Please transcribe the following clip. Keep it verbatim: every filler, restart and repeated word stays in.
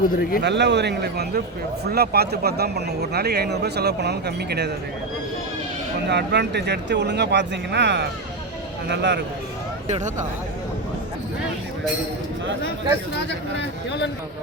குதிரைக்கு? நல்ல குதிரைங்களுக்கு வந்து ஃபுல்லாக பார்த்து பார்த்து தான் பண்ணணும். ஒரு நாளைக்கு ஐநூறுரூபா செலவு பண்ணாலும் கம்மி கிடையாது. அதுக்கு கொஞ்சம் அட்வான்டேஜ் எடுத்து ஒழுங்காக பார்த்தீங்கன்னா அது நல்லாயிருக்கும்.